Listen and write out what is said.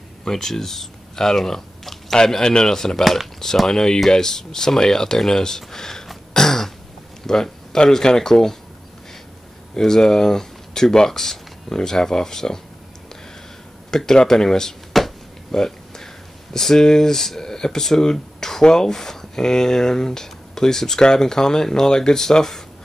Which is, I don't know. I know nothing about it, so I know you guys, somebody out there knows. But thought it was kind of cool. It was $2. It was half off, so picked it up anyways. But this is episode 12, and please subscribe and comment and all that good stuff.